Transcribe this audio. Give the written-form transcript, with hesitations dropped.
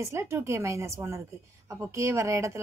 2k minus 1 இருக்குது. அப்போ K வர இடத்துல.